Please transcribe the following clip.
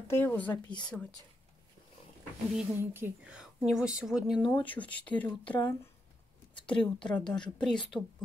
Его записывать. Бедненький. У него сегодня ночью в 4 утра, в 3 утра даже, приступ.